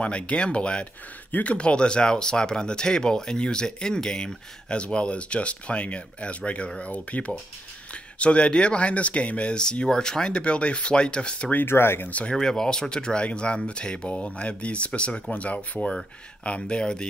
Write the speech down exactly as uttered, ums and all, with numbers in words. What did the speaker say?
Want to gamble at, you can pull this out, slap it on the table, and use it in-game as well as just playing it as regular old people. So the idea behind this game is you are trying to build a flight of three dragons. So here we have all sorts of dragons on the table, and I have these specific ones out for, um, they are the